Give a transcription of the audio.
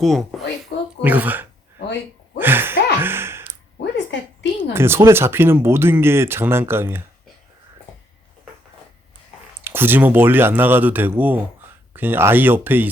어이, 꼬꼬. 이거 봐. 어이, what is that? What is that thing on 그냥 손에 잡히는 모든 게 장난감이야. 굳이 뭐 멀리 안 나가도 되고 그냥 아이 옆에.